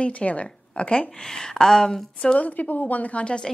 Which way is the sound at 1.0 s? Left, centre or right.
Centre.